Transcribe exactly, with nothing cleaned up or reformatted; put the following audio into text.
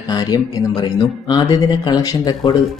കാര്യം എന്നും പറയുന്നു. ആദ്യ ദിന കളക്ഷൻ റെക്കോർഡ്.